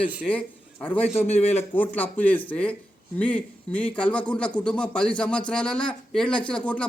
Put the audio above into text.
చేస్తే 69,000 కోట్ల అప్పు చేస్తే మీ కల్వకుంట్ల కుటుంబం 10 సంవత్సరాలలో 7 లక్షల కోట్ల.